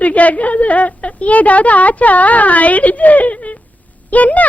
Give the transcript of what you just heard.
கேட்காத. ஏதாவது ஆச்சா? ஆயிடுச்சு. என்ன?